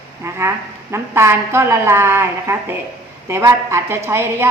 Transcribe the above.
นะคะ น้ำตาลก็ละลายนะคะ แต่ว่าอาจจะใช้ระยะ